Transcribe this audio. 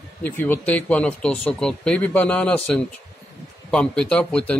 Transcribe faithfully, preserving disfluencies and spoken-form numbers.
If you would take one of those so-called baby bananas and pump it up with a